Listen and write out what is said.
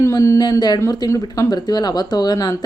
ಮುಂದೆ ಒಂದು 2-3 ತಿಂಗಳು ಬಿಟ್ಕೊಂಡು ಬರ್ತೀವಲ್ಲ, ಅವತ್ತು ಹೋಗೋಣ ಅಂತ.